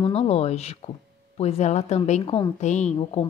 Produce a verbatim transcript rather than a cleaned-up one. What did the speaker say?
Imunológico, pois ela também contém o